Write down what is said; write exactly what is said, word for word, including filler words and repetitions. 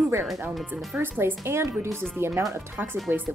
Rare earth elements in the first place and reduces the amount of toxic waste that